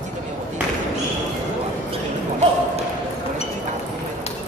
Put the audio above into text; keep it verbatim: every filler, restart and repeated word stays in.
记得没有？我第一次的时候啊，有人跑，有人去打。